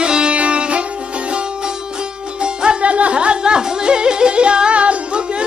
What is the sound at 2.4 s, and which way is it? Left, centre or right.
Music, right.